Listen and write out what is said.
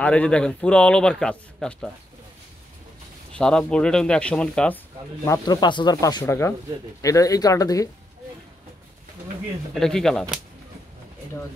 আর এই যে দেখেন পুরো অল ওভার কাজ, কাজটা সারা বডিটা কিন্তু এক সমান কাজ, মাত্র 5500 টাকা। এটা এই কালারটা দেখি, এটা কি কালার?